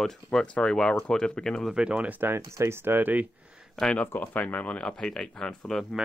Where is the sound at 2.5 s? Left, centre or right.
Right.